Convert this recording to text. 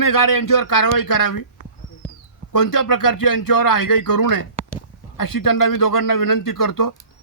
गुन्हेगार यांच्यावर कारवाई करावी, कोणत्या प्रकारची यांच्यावर हायगाई करू नये अशी त्यांना मी दोघांना विनंती करतो.